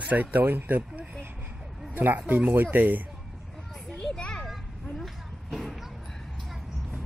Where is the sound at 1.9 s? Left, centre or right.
Right.